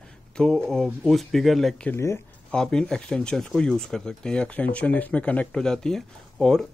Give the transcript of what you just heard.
तो उस बिगर लेग के लिए आप इन एक्सटेंशंस को यूज़ कर सकते हैं। ये एक्सटेंशन इसमें कनेक्ट हो जाती है और